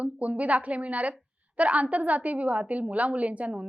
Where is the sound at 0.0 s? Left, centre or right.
Right.